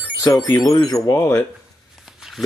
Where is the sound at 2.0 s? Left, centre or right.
Centre.